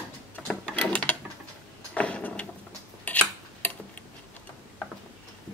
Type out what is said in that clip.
(no speech)